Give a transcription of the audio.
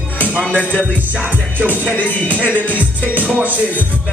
I'm that deadly shot that killed Kennedy. Enemies take caution.